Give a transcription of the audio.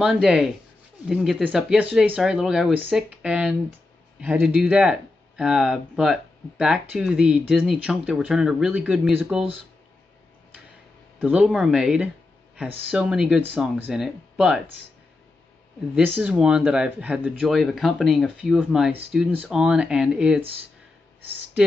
Monday. Didn't get this up yesterday. Sorry, little guy was sick and had to do that. But back to the Disney chunk that we're turning to really good musicals. The Little Mermaid has so many good songs in it, but this is one that I've had the joy of accompanying a few of my students on, and it's still